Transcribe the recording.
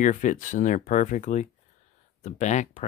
Fits in there perfectly. The back